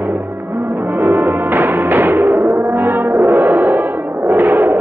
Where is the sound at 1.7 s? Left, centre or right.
Right.